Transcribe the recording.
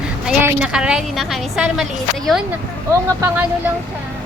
Ayan, naka-ready na kami. Sana maliit. Ayun. Oo nga, pang ano lang siya.